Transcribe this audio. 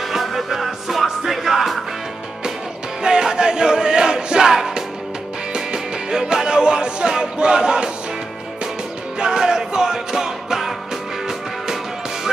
Swastika. They are the Union Jack. You better watch out, brothers. Got it for a comeback.